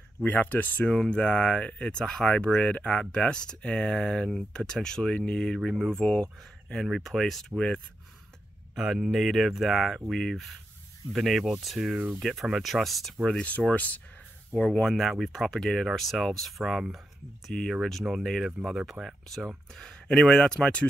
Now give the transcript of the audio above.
We have to assume that it's a hybrid at best and potentially need removal and replaced with a native that we've been able to get from a trustworthy source, or one that we've propagated ourselves from the original native mother plant. So anyway, that's my 2